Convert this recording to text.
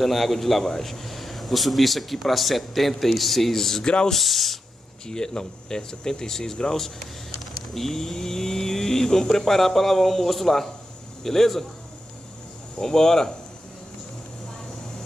Na água de lavagem. Vou subir isso aqui para 76 graus, que é, não, é 76 graus. E vamos preparar para lavar o mosto lá, beleza? Vambora!